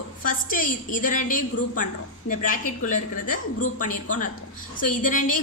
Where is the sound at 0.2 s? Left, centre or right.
Left.